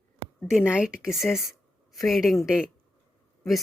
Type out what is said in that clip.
The night kisses fading day.